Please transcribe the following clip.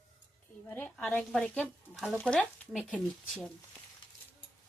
এইবারে আর একবার একে ভালো করে মেখে নিচ্ছি আমি।